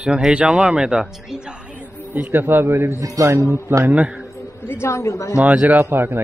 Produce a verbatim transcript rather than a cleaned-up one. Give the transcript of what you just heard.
Heyecan var mı Eda? Çok heyecanlıyım. İlk defa böyle bir zipline, zipline'lı Bir de jungle'da. Macera parkına.